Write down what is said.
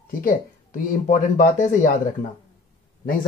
ठीक है, तो ये इंपॉर्टेंट बात है, इसे याद रखना। नहीं।